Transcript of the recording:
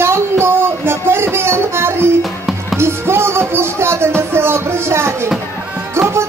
На 1 януари изпълва площада на село Бръжани. Групата